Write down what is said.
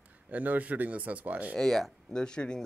And no shooting the Sasquatch. Yeah, they're shooting.